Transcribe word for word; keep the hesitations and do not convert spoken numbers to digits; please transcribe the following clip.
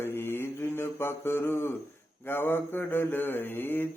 ही जुन पाखरू, गावाकडलं ही.